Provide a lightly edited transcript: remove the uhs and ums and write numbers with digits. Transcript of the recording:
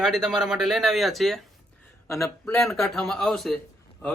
સાડી તમારા માટે લઈને આવ્યા છીએ અને પ્લેન કાંઠામાં આવશે.